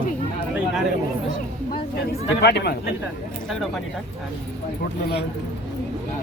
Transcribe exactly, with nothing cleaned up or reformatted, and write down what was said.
ते पाठीमागं. दगडावर पाणी टाक.